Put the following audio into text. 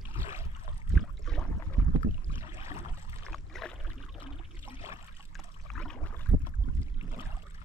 (no speech)